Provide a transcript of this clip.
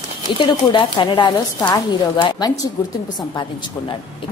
ఇతడు కూడా కన్నడలో స్టార్ హీరోగా మంచి గుర్తింపు సంపాదించుకున్నాడు.